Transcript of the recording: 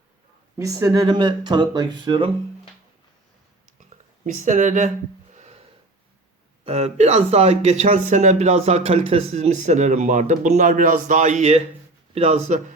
Misnelerimi tanıtmak istiyorum. Misneleri biraz daha geçen sene biraz daha kalitesiz misnelerim vardı. Bunlar biraz daha iyi. Biraz da.